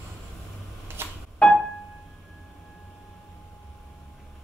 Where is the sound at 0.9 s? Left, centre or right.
Right.